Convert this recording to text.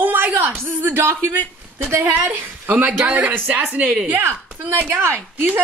Oh my gosh, this is the document that they had. Oh my god, I got assassinated. Yeah, from that guy. These